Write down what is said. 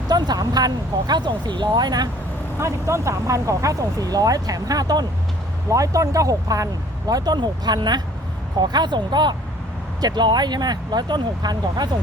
ต้น 3,000 ขอค่าส่ง 400 นะ 50 ต้น 3,000 ขอค่าส่ง 400 แถม 5 ต้น 100 ต้นก็ 6,000 100 ต้น 6,000 นะ ขอค่าส่งก็ 700 ใช่ไหม100 ต้น 6,000 ขอค่าส่ง